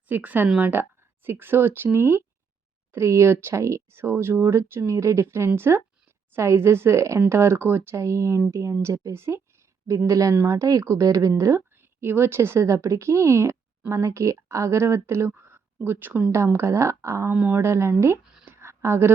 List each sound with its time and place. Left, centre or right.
0.1 s a woman's voice: right
10.1 s a woman's voice: right
16.3 s speech: right
18.4 s a sound: right